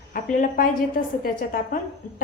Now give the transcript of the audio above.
आपल्याला पाहिजे तसं त्याच्यात आपण.